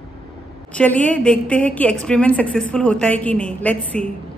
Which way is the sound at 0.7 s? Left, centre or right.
Centre.